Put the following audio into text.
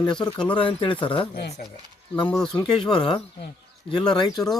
ನನ್ನ ಹೆಸರು ಕಲ್ಲೂರ ಅಂತೇಳಿ ಸರ್. ನಮ್ಮದು ಸುಂಕೇಶ್ವರ, ಜಿಲ್ಲಾ ರಾಯಚೂರು.